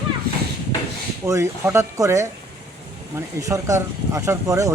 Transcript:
ওই হঠাৎ করে মানে এই সরকার আসার পরে।